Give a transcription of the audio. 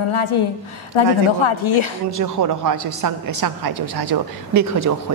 拉近很多话题。之后的话，就上海就是他就立刻就回。